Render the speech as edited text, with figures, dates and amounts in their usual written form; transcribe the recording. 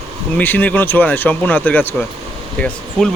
মেশিনের কোনো ছোঁয়া নাই, সম্পূর্ণ হাতের কাজ করা, ঠিক আছে। ফুল।